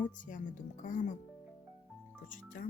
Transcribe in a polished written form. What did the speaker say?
Емоціями, думками, почуттями.